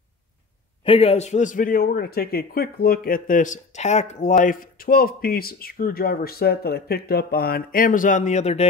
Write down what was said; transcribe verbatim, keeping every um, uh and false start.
Hey guys, for this video we're going to take a quick look at this Tacklife twelve piece screwdriver set that I picked up on Amazon the other day.